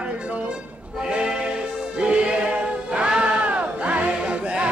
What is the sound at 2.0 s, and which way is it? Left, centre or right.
Music, centre.